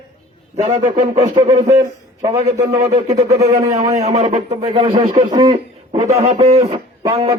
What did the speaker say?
যারা তখন কষ্ট করেছেন সবাইকে ধন্যবাদ, কৃতজ্ঞতা জানিয়ে আমি আমার বক্তব্য এখানে শেষ করছি। খুদা হাফেজ। বাংলাদেশ।